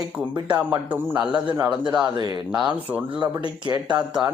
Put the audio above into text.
கும்பிட்டா மட்டும் நல்லது நடந்துடாது. நான் சொல்லபடி கேட்டாதான்.